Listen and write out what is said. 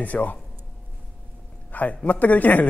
んですよ。はい、全くできないの。